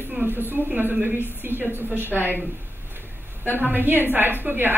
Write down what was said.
Und versuchen also möglichst sicher zu verschreiben. Dann haben wir hier in Salzburg ja